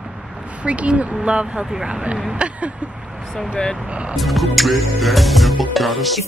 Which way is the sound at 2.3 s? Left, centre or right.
Right.